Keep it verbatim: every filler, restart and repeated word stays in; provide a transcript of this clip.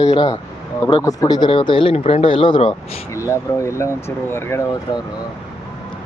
ಇದ್ದೀರಾ? ಒಬ್ಬರೇ ಕೂತ್ಬಿಟ್ಟಿದ್ದೀರಾ ಇವತ್ತು? ಎಲ್ಲಿ ನಿಮ್ಮ ಫ್ರೆಂಡು ಎಲ್ಲೋದ್ರು? ಇಲ್ಲ ಬ್ರೋ, ಎಲ್ಲ ಒಂಚೂರು ಹೊರಗಡೆ ಹೋದ್ರು ಅವರು.